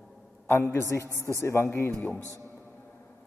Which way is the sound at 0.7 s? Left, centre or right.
Left.